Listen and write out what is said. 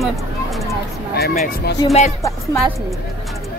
I might smash. You might smash me.